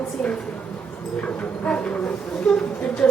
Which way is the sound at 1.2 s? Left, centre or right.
Left.